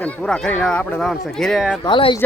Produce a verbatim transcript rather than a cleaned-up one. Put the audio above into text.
પૂરા કરીને હવે આપણે જવાનું છે ઘરે. તો હાલો.